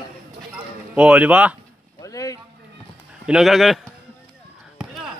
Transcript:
Oh, di ba? Yun ang gagawin.